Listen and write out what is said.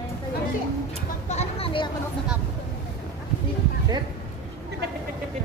Paano nga nila sa cup? Set.